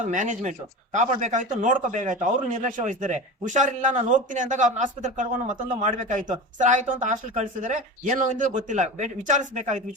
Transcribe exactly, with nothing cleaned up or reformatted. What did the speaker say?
Management ಕಾಪಾಡ್ಬೇಕಾಯ್ತು, ನೋಡ್ಕೋಬೇಕಾಯ್ತು. ಅವರು ನಿರ್ಲಕ್ಷ್ಯ ವಹಿಸಿದ್ದಾರೆ. ಹುಷಾರಿಲ್ಲ, ನಾನು ಹೋಗ್ತೀನಿ ಅಂದಾಗ ಅವ್ರನ್ನ ಆಸ್ಪತ್ರೆಗೆ ಕರ್ಕೊಂಡು ಮತ್ತೊಂದು ಮಾಡ್ಬೇಕಾಯ್ತು. ಸರ್ ಆಯ್ತು ಅಂತ ಹಾಸ್ಟೆಲ್ ಕಳ್ಸಿದ್ರೆ ಏನೋ ಎಂದು ಗೊತ್ತಿಲ್ಲ, ಬೆ- ವಿಚಾರಿಸ್ಬೇಕಾಯ್ತು.